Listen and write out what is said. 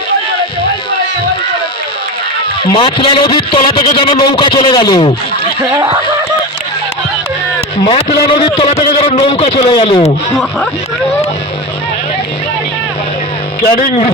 মাতলা নদীর তলা থেকে যেন নৌকা চলে গেল, মাতলা নদীর তলা থেকে যেন নৌকা চলে গেল। ক্যানিং।